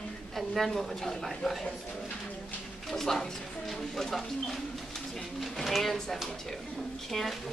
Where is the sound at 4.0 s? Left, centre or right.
Centre.